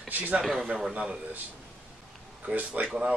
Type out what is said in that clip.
She's not gonna remember none of this. Because, like, when I